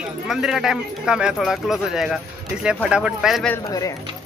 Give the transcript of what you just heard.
मंदिर का टाइम कम है, थोड़ा क्लोज हो जाएगा, इसलिए फटाफट पैदल पैदल भाग रहे हैं।